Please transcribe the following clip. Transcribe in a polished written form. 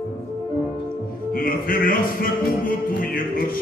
La fereastra cu butuie.